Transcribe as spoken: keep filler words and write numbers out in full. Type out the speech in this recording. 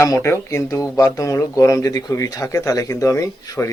মোটেও, কিন্তু বাধ্যতামূলক গরম যদি খুবই থাকে তাহলে কিন্তু আমি সরিয়ে।